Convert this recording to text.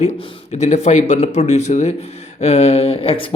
ഇതിന്റെ ഫൈബറിനെ പ്രൊഡ്യൂസ് ചെയ്ത് എക്സ്പോർട്ട്.